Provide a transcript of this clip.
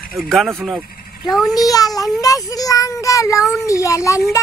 गाना सुनाओ। लौंडिया लंडा श्रीलंका, लौंडिया लंडा।